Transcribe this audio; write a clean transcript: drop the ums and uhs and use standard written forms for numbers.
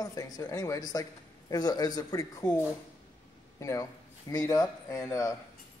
Other things. So anyway, just like it was a pretty cool, you know, meet up, and.